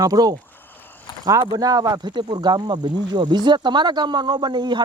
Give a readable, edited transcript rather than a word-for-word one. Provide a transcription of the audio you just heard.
સાંભળો, આ બનાવ આ ફતેપુર ગામમાં બની ગયો, બીજે તમારા ગામમાં ન બને એ.